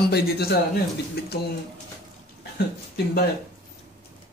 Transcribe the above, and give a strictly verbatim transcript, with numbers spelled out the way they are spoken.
Tambay dito sa ano yung bit-bit kong timba eh.